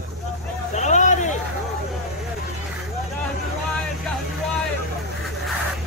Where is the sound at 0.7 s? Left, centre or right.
Left.